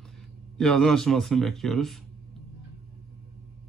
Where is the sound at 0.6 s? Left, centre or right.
Centre.